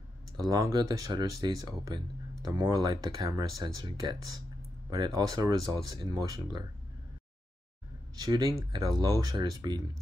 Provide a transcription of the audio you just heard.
The longer the shutter stays open, the more light the camera sensor gets, but it also results in motion blur. Shooting at a low shutter speed